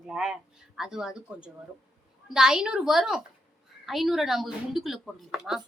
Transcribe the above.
அது கொஞ்சம் வரும். இந்த 500 வரும். 500 நம்ம உண்டுக்குள்ள போட முடியுமா?